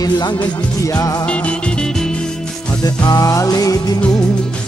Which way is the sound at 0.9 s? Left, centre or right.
Left.